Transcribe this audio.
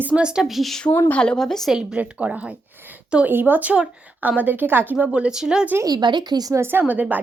ক্রিসমাসটা ভীষণ ভালোভাবে সেলিব্রেট করা হয়। তো এই বছর আমাদেরকে কাকিমা বলেছিল যে এইবারে ক্রিসমাসে আমাদের বাড়ি।